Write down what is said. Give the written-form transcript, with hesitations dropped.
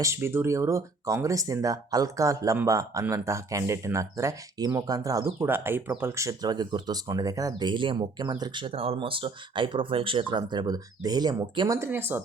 ಯಶ್ ಬಿದೂರಿ ಅವರು ಕಾಂಗ್ರೆಸ್ನಿಂದ ಅಲ್ಕಾ ಲಂಬಾ ಅನ್ನುವಂತಹ ಕ್ಯಾಂಡಿಡೇಟನ್ನು ಹಾಕ್ತಾರೆ. ಈ ಮುಖಾಂತರ ಅದು ಕೂಡ ಹೈ ಪ್ರೊಫೈಲ್ ಕ್ಷೇತ್ರವಾಗಿ ಗುರುತಿಸ್ಕೊಂಡಿದೆ. ಯಾಕಂದರೆ ದೆಹಲಿಯ ಮುಖ್ಯಮಂತ್ರಿ ಕ್ಷೇತ್ರ almost high profile ಕ್ಷೇತ್ರ ಅಂತ ಹೇಳ್ಬೋದು. ದೆಹಲಿಯ ಮುಖ್ಯಮಂತ್ರಿನೇ.